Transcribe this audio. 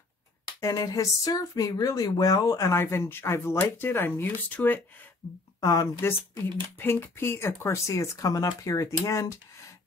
And it has served me really well, and I've liked it. I'm used to it. This pink piece, of course, see, it's coming up here at the end.